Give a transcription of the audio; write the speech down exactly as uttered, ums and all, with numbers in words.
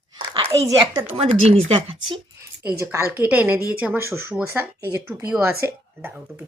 আর এই যে একটা তোমাদের জিনিস দেখাচ্ছি, এই যে কালকে এটা এনে দিয়েছে আমার শ্বশুরমশাই। এই যে টুপিও আছে, দাঁড়াও টুপি।